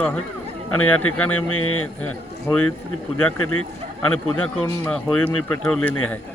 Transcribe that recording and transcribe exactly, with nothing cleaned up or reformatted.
आहे आणि या ठिकाणी मी होळीची पूजा केली आणि पूजा करून होळी मी पेटवलेली आहे.